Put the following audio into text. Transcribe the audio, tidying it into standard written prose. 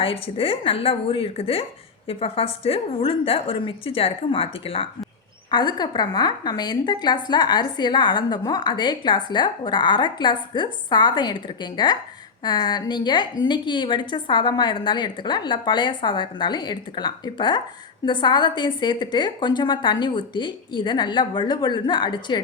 ஆயிடுச்சுது, நல்லா ஊறி இருக்குது. இப்போ ஃபஸ்ட்டு உளுந்தை ஒரு மிக்சி ஜாருக்கு மாற்றிக்கலாம். அதுக்கப்புறமா நம்ம எந்த கிளாஸில் அரிசியெல்லாம் அளந்தோமோ அதே கிளாஸில் ஒரு அரை கிளாஸுக்கு சாதம் எடுத்திருக்கேங்க. நீங்கள் இன்றைக்கி வடித்த சாதமாக இருந்தாலும் எடுத்துக்கலாம், இல்லை பழைய சாதம் இருந்தாலும் எடுத்துக்கலாம். இப்போ இந்த சாதத்தையும் சேர்த்துட்டு கொஞ்சமாக தண்ணி ஊற்றி இதை நல்லா வழுவழுன்னு அடித்து.